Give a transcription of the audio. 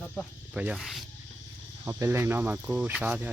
Bây giờ họ peb leeg no mas kuj sab thiab.